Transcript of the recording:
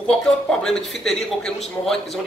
Qualquer outro problema, difteria, coqueluche, hemorroida, pisão de